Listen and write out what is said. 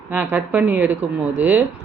நான் கட் பண்ணி எடுக்கும்போது.